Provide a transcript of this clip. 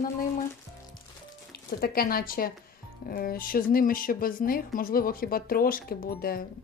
Ними. Це таке, наче, що з ними, що без них. Можливо, хіба трошки буде.